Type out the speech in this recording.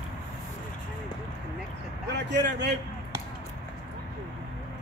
What are you trying to do? Connect the dots? Good I get it, babe.